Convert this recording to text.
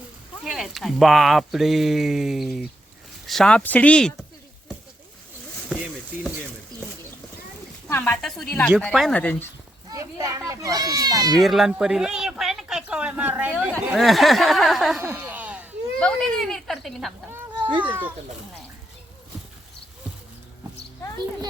ठेवायचं खाली. बापरे, सापसिडी. गेम आहे, तीन गेम आहे. तीन गेम. थांब, आता सुरी लागणार गिफ्ट पाय ना त्यांची वीरला आणि परीला. बघू दे, वीर करते मी, थांब थांब. नाही.